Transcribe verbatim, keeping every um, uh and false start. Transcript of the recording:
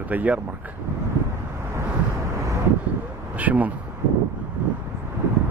Это ярмарка. В общем, он.